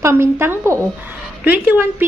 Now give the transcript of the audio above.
Pamintang buo, 21.